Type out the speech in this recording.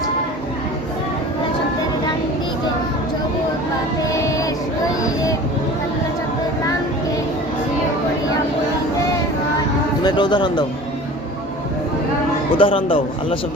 আল্লাহ শব্দের ডান দিকে জবর বা পেশ হইলে আল্লাহ শব্দের লামকে করিয়া পড়িতে হয়। তুমি একটা উদাহরণ দাও, উদাহরণ দাও আল্লাহ শব্দ।